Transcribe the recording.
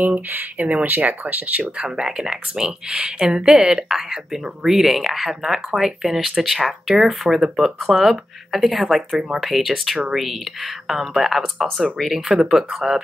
And then when she had questions, she would come back and ask me. And then I have been reading. I have not quite finished the chapter for the book club. I think I have like 3 more pages to read. But I was also reading for the book club.